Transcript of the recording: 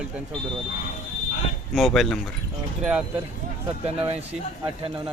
Phaltan Chaudharwadi. Mobile number? 73978098.